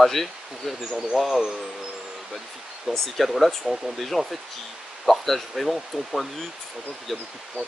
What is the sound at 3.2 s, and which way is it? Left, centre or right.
Speech, centre.